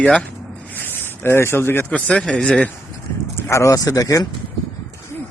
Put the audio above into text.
ইয়া সবজি ক্ষেত করছে। এই যে আরো আছে দেখেন।